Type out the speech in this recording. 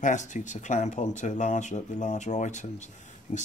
Capacity to clamp onto the larger items. You can